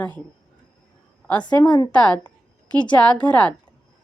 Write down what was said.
नाही. असे म्हणतात की ज्या घरात.